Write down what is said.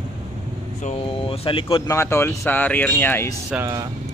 So sa likod mga tol, sa rear niya is